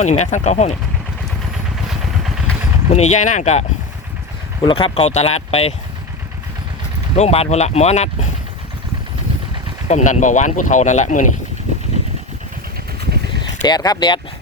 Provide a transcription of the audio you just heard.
นี่แหมทางเก่าเฮานี่ มื้อนี้ยายนางกะ พุ้นละครับ เข้าตลาดไปโรงพยาบาลพุ้นละ หมอนัด ความดันเบาหวานผู้เฒ่านั่นละมื้อนี้ แดดครับ แดด